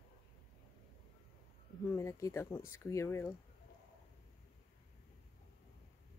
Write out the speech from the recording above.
May nakita akong squirrel.